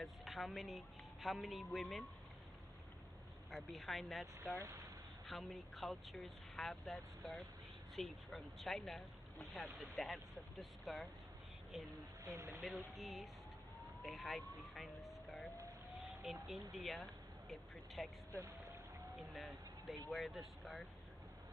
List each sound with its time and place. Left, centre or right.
0.0 s speech: centre
3.5 s speech: centre
4.6 s speech: right
5.2 s speech: centre
13.7 s emergency vehicle: centre
16.2 s speech: centre
19.1 s speech: centre